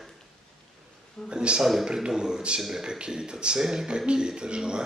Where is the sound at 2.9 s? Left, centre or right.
Right.